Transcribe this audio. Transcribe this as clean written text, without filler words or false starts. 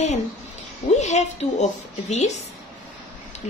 We have two of these.